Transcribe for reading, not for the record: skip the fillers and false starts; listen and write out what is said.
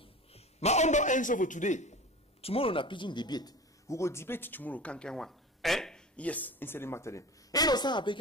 My own don end so for today. Tomorrow na Pidgin debate. We go debate tomorrow, kankan one. Eh? Yes, inside the matter dem. Innocent Abega.